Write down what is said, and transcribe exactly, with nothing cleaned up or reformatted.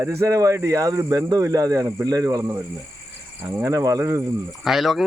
പരിസരമായിട്ട് യാതൊരു ബന്ധവുമില്ലാതെയാണ് പിള്ളേർ വളർന്നു വരുന്നത്. അങ്ങനെ വളരരുതെന്ന്. അയൽവക്കം.